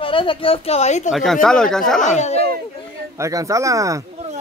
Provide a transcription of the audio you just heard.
Parece que dos caballitos. Alcanzala, alcanzala. Alcanzala.